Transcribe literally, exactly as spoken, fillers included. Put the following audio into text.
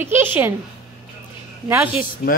Vacation. Now she's